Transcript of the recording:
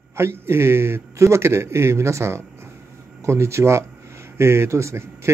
はい、というわけで、皆さん、こんにちは。ですね、